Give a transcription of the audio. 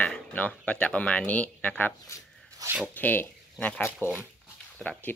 เนาะก็จะประมาณนี้นะครับ โอเคนะครับผมสำหรับคลิป